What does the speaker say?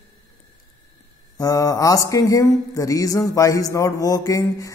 Asking him the reasons why he's not working.